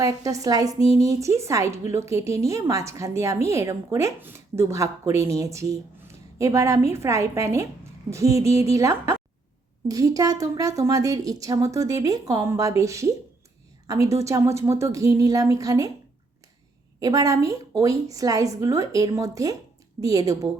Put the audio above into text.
একটা স্লাইস নিয়ে নিয়েছি, সাইডগুলো কেটে নিয়ে মাঝখান দিয়ে আমি এরম করে দুভাগ করে নিয়েছি। এবার আমি ফ্রাই প্যানে ঘি দিয়ে দিলাম। ঘিটা তোমরা তোমাদের ইচ্ছা মতো দেবে, কম বা বেশি। আমি 2 চামচ মতো ঘি নিলাম এখানে। এবার আমি ওই স্লাইসগুলো এর মধ্যে দিয়ে দেবো।